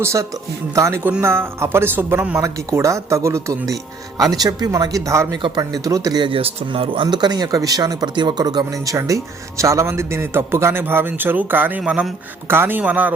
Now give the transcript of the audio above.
దానికున్న అపరిశుభ్రం మనకి కూడా తగులుతుంది అని చెప్పి మనకి ధార్మిక పండితులు తెలియజేస్తున్నారు. అందుకని ఈ యొక్క విషయాన్ని ప్రతి ఒక్కరు గమనించండి. చాలామంది దీన్ని తప్పుగానే భావించరు, కానీ మన